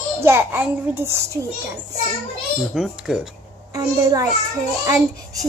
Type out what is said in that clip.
Yeah, and we did street dancing. Mm-hmm, good. And I liked it. And she